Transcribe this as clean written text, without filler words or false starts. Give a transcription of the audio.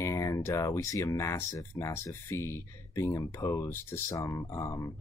And we see a massive, massive fee being imposed to some